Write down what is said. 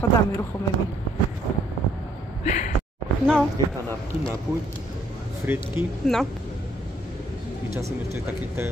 Schodami ruchomymi. No. Dwie kanapki, napój, frytki. No. I czasem jeszcze takie te.